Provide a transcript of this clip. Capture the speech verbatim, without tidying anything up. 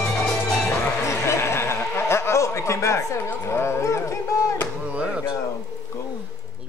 Oh, it came back. So real time. Yeah, it came back. There you go. Cool.